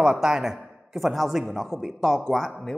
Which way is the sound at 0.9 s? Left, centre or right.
Centre.